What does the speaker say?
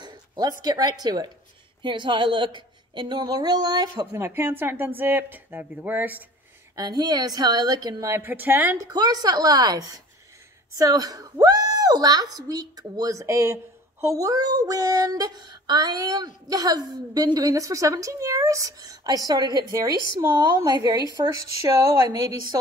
Let's get right to it. Here's how I look in normal real life. Hopefully my pants aren't unzipped. That would be the worst. And here's how I look in my pretend corset life. So, woo! Last week was a whirlwind. I have been doing this for 17 years. I started it very small. My very first show, I maybe sold